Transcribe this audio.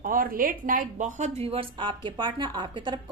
और late night बहुत viewers आपके पार्टनर आपकी तरफ।